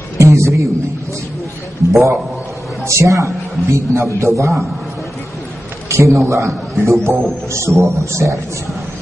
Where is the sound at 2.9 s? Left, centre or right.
Right.